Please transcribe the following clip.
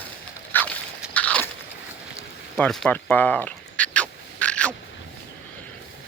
Par par par.